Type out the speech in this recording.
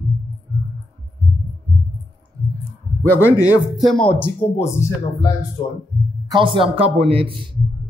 We are going to have thermal decomposition of limestone, calcium carbonate.